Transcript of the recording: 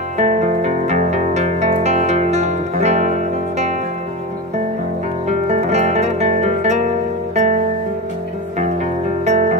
(no speech)